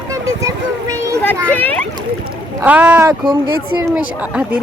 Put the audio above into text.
Bize kum. Bakın. Aa, kum getirmiş. Aa,